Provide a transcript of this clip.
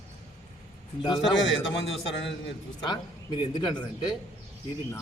చూస్తారు కదా, ఎంతమంది వస్తారనేది మీరు చూస్తారు. మీరు ఎందుకంటారంటే ఇది.